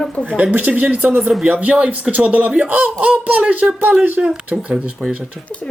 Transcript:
Jakbyście widzieli, co ona zrobiła. Wzięła i wskoczyła do lawy. O, palę się, palę się. Czemu kradniesz moje rzeczy?